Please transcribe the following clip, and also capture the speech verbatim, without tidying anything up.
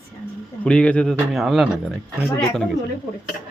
ফুরিয়ে গেছে তো তুমি আনলা না কেন? এক্ষুনি তো দোকানে গেছে। মনে পড়েছে।